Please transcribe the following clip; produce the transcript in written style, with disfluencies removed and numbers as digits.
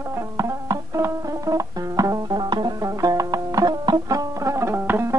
(no speech)